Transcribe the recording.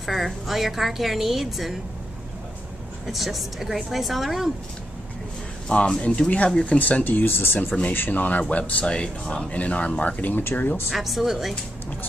For all your car care needs, and it's just a great place all around. And do we have your consent to use this information on our website and in our marketing materials? Absolutely.